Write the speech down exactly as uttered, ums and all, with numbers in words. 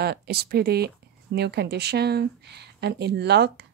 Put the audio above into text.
Uh, it's pretty new condition and it look.